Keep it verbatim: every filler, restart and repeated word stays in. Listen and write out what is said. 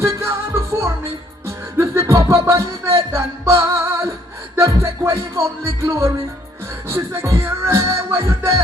She gone before me. You see Papa Bunny made and ball. Them take away him only glory. She said, here, where you there?